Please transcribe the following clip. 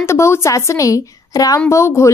Bhau चाचणे, Rambhau.